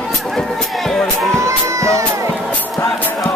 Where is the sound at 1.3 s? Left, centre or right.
Right.